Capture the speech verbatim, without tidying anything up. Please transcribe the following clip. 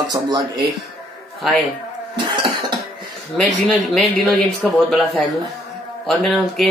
Something like eh. हाय, मैं डिनो मैं Dino James का बहुत बड़ा फैन हूँ और मैंने उनके।